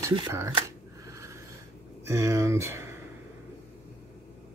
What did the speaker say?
2-pack. And